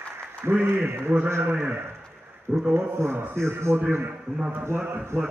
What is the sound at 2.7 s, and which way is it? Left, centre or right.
A man's voice, right.